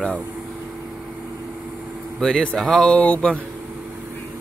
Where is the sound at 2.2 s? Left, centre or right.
Centre.